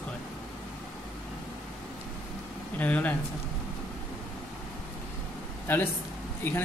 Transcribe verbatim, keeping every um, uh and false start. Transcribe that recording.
Square. এটা হয়ে গেল অ্যান্সার। তাহলে এখানে।